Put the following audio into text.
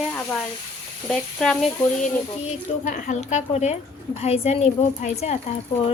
আবার ব্রেডক্রামে গড়িয়ে নিব। একটু হালকা করে ভাইজা নিব, ভাইজা তারপর।